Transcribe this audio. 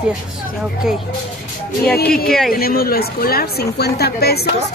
Pesos, ok. ¿Y aquí qué hay? Tenemos lo escolar, 50 pesos.